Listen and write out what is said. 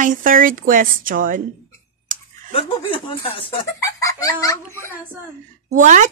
My third question. Ba't mo pinupunasan? Kaya nga, huwag mo punasan. What